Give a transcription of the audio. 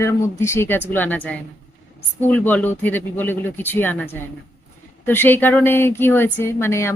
মধ্যে সেই কাজগুলো আনা যায় না। স্কুল বলো, থেরাপি বলো, এগুলো কিছুই আনা যায় না। তো সেই কারণে কি হয়েছে, মানে।